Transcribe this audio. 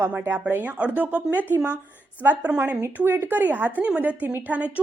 માટે આપણે અહીંયા અડધો કપ મેથીમાં સ્વાદ પ્રમાણે મીઠું એડ કરી હાથની મદદથી મીઠાને.